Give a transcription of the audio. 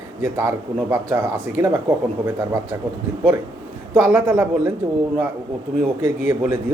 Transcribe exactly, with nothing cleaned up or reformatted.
যে তার কোনো বাচ্চা আছে কিনা বা কখন হবে তার বাচ্চা, কতদিন পরে। তো আল্লাহ তাআলা বললেন যে ও না, ও তুমি ওকে গিয়ে বলে দিও।